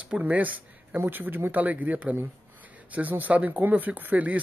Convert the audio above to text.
Por mês é motivo de muita alegria para mim. Vocês não sabem como eu fico feliz.